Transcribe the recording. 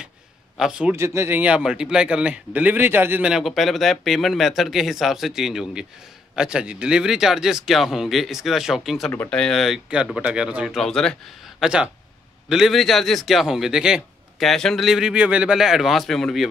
आप सूट जितने चाहिए आप मल्टीप्लाई कर लें। डिलीवरी चार्जेस मैंने आपको पहले बताया पेमेंट मेथड के हिसाब से चेंज होंगे। अच्छा जी, डिलीवरी चार्जेस क्या होंगे? इसके साथ शॉकिंग सा दुपट्टा है, क्या दुपट्टा कह रहा हूँ, ट्राउज़र है। अच्छा, डिलीवरी चार्जेस क्या होंगे? देखें, cash on delivery भी अवेलेबल है, एडवांस पेमेंट भी।